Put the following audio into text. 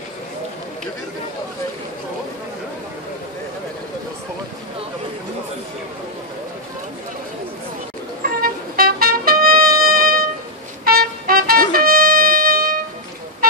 (no speech)